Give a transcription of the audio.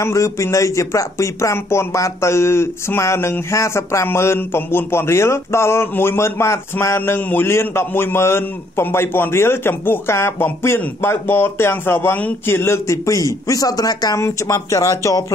ឬពិន័យជាប្រាក់ពី5000បាតទៅស្មើនឹង559,000រៀលដល់10000បាតស្មើនឹង1,118,000រៀលចំពោះការបំពានបើកបរទាំងស្រវឹងជាលើកទី2។ វិសោធនកម្មច្បាប់ចរាចរណ៍។